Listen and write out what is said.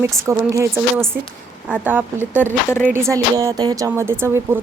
Mix करून घ्यायचं व्यवस्थित. आता आपली तर्री तर रेडी झालेली आहे. आता ह्याच्यामध्ये चवीपुरतं.